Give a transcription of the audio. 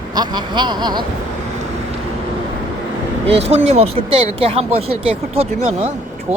예, 손님 없을 때 이렇게 한 번씩 이렇게 훑어주면은 좋아.